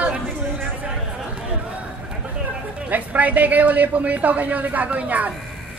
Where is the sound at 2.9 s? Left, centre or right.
Right.